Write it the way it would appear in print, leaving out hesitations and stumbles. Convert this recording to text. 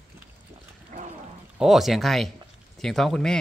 โอ้ เสียงใคร เสียงท้องคุณแม่